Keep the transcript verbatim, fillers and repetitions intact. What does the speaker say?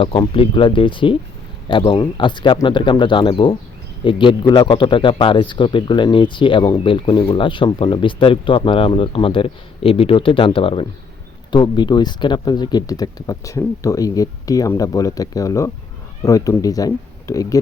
কমপ্লিটগুলো দিয়েছি এবং আজকে আপনাদেরকে আমরা জানাবো এই গেটগুলো কত টাকা পার স্কোয়ার ফিটগুলো নিয়েছি এবং বেলকনিগুলো সম্পূর্ণ বিস্তারিত আপনারা আমাদের এই ভিডিওতে জানতে পারবেন। তো ভিডিও স্ক্রিনে আপনারা যে গেটটি দেখতে পাচ্ছেন, তো এই গেটটি আমরা বলে থাকি হলো রয়তুন ডিজাইন। তো এই গেট।